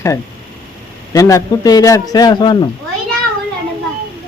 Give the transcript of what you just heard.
પેંડા કૂટી રહ્યા છે સોનું. ઓયરા ઓલા ડબ્બા.